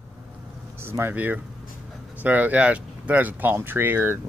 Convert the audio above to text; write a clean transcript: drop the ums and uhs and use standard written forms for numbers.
This is my view. So yeah, there's a palm tree or